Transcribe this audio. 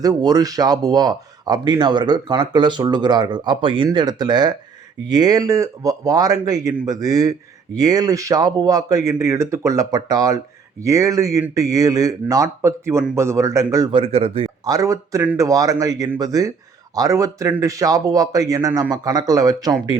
ஒரு ஷாபுவா அப்படின்னு அவர்கள் கணக்கில் சொல்லுகிறார்கள். அப்போ இந்த இடத்துல 7 வாரங்கள் என்பது 7 ஷாபுவாக்கள் என்று எடுத்துக்கொள்ளப்பட்டால் 7 × 7 49 வருடங்கள் வருகிறது. 62 வாரங்கள் என்பது 62 ஷாபுவாக்கள் என நம்ம கணக்கில் வச்சோம்.